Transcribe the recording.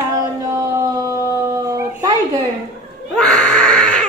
Sound of tiger.